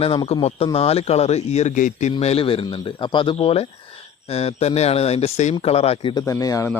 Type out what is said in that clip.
നമുക്ക് മൊത്തം 4 കളറ് ഈ ഒരു ഗേറ്റിന്മേൽ വരുന്നുണ്ട്. അപ്പോൾ അതുപോലെ തന്നെയാണ് അതിന്റെ സെയിം കളറാക്കിയിട്ട് തന്നെയാണ്.